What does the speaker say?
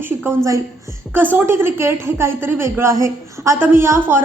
शिकवून जाईल. कसोटी क्रिकेट हे काहीतरी वेगळं आहे. आता मी या.